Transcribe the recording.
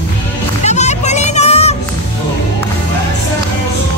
Давай, Поліна!